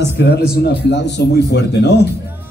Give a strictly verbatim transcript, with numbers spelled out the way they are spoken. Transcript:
Más que darles un aplauso muy fuerte, ¿no?